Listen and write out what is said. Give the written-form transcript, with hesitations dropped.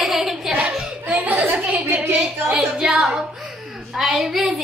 We can't go And Joe are busy.